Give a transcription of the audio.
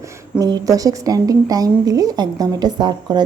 Minute 10 standing time দিলেই একদম এটা সার্ভ করা।